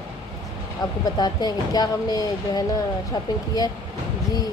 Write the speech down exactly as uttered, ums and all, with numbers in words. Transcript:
आपको बताते हैं कि क्या हमने जो है ना शॉपिंग की है जी।